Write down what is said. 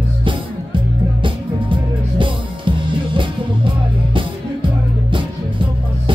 Not even better as one. Get away from my body. You're guarding the vision of my.